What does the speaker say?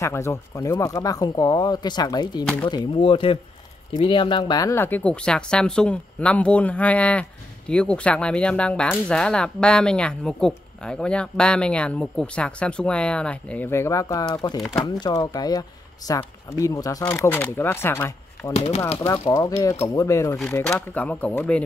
Sạc này rồi. Còn nếu mà các bác không có cái sạc đấy thì mình có thể mua thêm. Thì bên em đang bán là cái cục sạc Samsung 5V 2A. Thì cái cục sạc này bên em đang bán giá là 30.000 một cục. Đấy các bác nhá, 30.000 một cục sạc Samsung 2A này, để về các bác có thể cắm cho cái sạc pin 18650 này để các bác sạc này. Còn nếu mà các bác có cái cổng USB rồi thì về các bác cứ cắm vào cổng USB này.